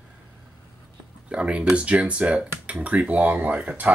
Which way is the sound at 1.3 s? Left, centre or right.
Centre.